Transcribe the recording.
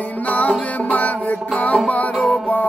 نہ وے میں ویکھاں باہروں۔